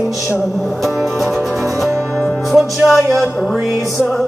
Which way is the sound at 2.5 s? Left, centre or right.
Centre.